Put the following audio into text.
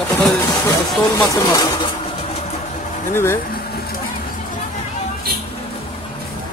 শোল মাছের মাথা। এনিওয়ে।